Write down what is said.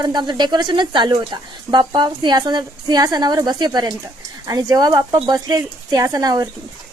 आमचं डेकोरेशनच चालू होता बाप्पा सिंहासनावर बसेपर्यंत. आणि जेव्हा बाप्पा बसले सिंहासनावरती.